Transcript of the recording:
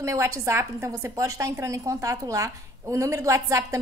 Meu WhatsApp, então você pode estar entrando em contato lá. O número do WhatsApp também.